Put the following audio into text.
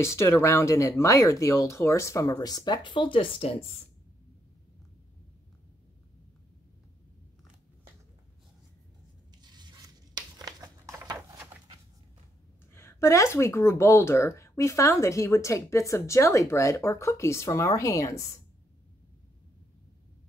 Stood around and admired the old horse from a respectful distance. But as we grew bolder, we found that he would take bits of jelly bread or cookies from our hands.